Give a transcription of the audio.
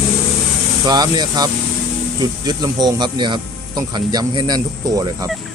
ครับเนี่ยครับ จุดยึดลำโพงครับเนี่ยครับต้องขันย้ำให้แน่นทุกตัวเลยครับ